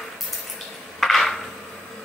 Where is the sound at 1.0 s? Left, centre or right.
Centre.